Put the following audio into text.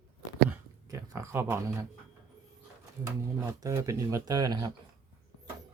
แกะฝาครอบออกนะครับ ตัวนี้มอเตอร์เป็นอินเวอร์เตอร์นะครับ